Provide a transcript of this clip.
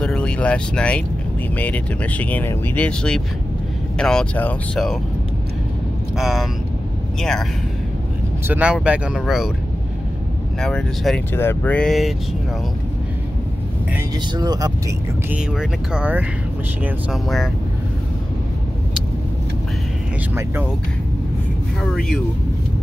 Literally last night, we made it to Michigan and we did sleep in a hotel, so yeah. So now we're back on the road. Now we're just heading to that bridge, you know, and just a little update, okay? We're in the car, Michigan somewhere. Here's my dog. How are you?